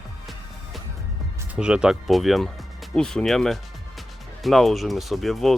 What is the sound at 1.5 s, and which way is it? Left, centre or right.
Speech, centre.